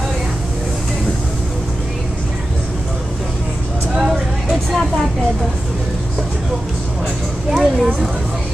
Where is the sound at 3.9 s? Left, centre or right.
Centre.